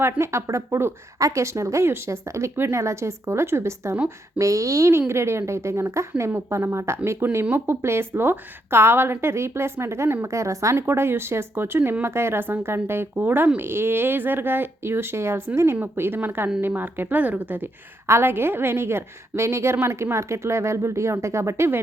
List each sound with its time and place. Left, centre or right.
0.2 s a woman's voice: right
4.4 s speech: right
4.9 s a woman's voice: right
10.2 s speech: right
10.8 s a woman's voice: right
18.0 s a woman's voice: right